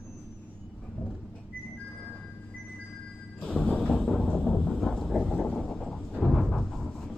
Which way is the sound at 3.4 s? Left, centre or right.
Centre.